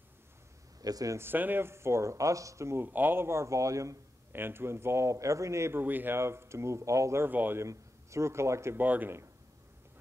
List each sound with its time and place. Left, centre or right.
0.8 s speech: right
1.1 s speech: right
2.8 s speech: right
4.3 s speech: right
5.8 s speech: right
7.2 s speech: right
7.6 s a man's voice: right
8.7 s speech: right